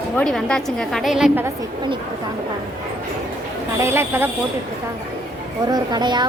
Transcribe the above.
ஓடி வந்தாச்சுங்க. கடையெல்லாம் இப்போ தான் செட் பண்ணிக்கிட்டு இருக்காங்க பாருங்க. கடையெல்லாம் இப்போ தான் போட்டுட்ருக்காங்க. ஒரு ஒரு கடையாக.